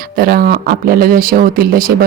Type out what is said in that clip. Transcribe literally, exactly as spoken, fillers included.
तर आपल्याला जसे होतील तसे.